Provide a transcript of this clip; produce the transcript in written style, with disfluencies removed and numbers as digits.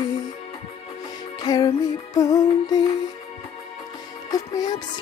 Carry me boldly, lift me up.